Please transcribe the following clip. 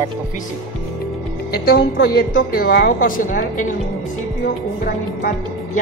Físico. Este es un proyecto que va a ocasionar en el municipio un gran impacto.